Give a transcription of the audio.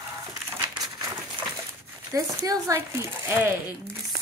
This feels like the eggs.